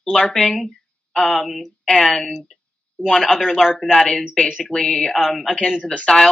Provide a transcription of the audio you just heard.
LARPing, and one other LARP that is basically akin to the style.